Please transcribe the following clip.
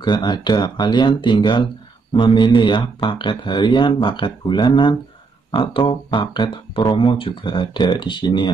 Juga ada. Kalian tinggal memilih ya, paket harian, paket bulanan, atau paket promo juga ada di sini.